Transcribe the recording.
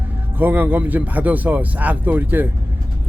건강검진 받아서 싹 또 이렇게.